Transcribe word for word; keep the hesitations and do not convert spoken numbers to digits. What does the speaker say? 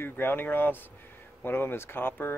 Grounding rods. One of them is copper.